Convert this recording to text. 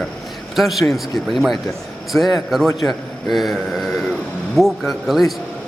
Пташинський, понимаете, це, короче, був колись.